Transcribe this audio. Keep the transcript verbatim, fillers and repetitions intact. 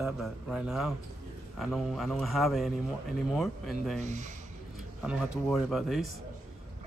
But right now, I don't I don't have it anymore anymore, and then I don't have to worry about this.